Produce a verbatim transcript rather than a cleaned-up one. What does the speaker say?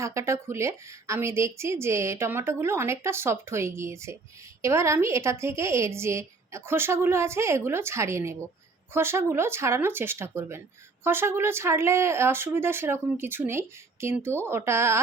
ঢাকাটা খুলে আমি দেখছি যে টমেটোগুলো অনেকটা সফট হয়ে গিয়েছে। এবার আমি এটা থেকে এর যে খোসাগুলো আছে এগুলো ছাড়িয়ে নেব। খোসাগুলো ছাড়ানোর চেষ্টা করবেন। খোসাগুলো ছাড়লে অসুবিধা সেরকম কিছু নেই, কিন্তু ওটা।